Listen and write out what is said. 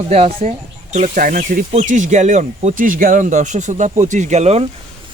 মধ্যে আছে চলো China 3 25 gallon, 25 gallon দর্শক শ্রোতা, 25 গ্যালন।